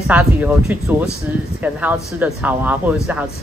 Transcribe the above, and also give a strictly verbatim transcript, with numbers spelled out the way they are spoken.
沙子里头去啄食，可能它要吃的草啊，或者是它要吃。